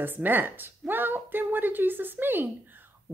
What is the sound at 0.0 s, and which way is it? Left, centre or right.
Speech, right.